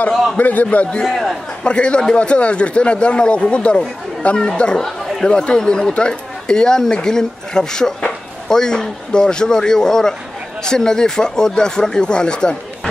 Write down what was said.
Beled iyo baadiyo. Marka iyadoo dhibaatadaas jirta in haddana naloo kugu daro amni darro, dhibaato weyn bay nagu tahay. Iyaanna gelin rabsho oy doorashadoor iyo waxoora si nadiifa oo daafuran iyo ku xalistaan.